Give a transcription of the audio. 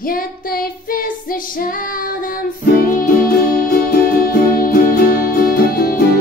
Yet they fiercely shout, I'm free.